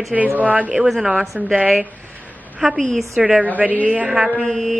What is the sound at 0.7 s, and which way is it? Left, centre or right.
Speech, centre.